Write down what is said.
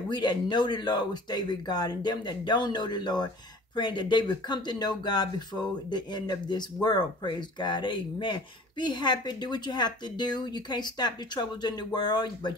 We that know the Lord will stay with God, and them that don't know the Lord, praying that they will come to know God before the end of this world. Praise God. Amen. Be happy. Do what you have to do. You can't stop the troubles in the world, but